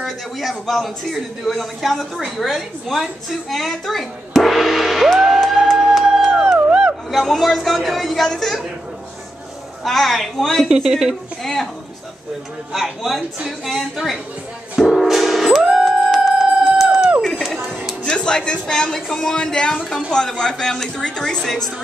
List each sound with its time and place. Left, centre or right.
0.0 s a man's voice: centre
9.8 s a man's voice: centre
10.7 s speech: centre
12.7 s a man's voice: centre
14.8 s music: centre
18.0 s speech: centre